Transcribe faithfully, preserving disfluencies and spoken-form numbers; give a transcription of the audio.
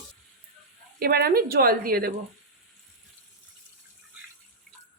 এবার আমি জল দিয়ে দেব।